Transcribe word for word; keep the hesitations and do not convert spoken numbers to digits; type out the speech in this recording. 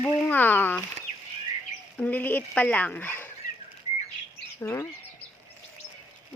Bunga. Ang liliit pa lang. Huh?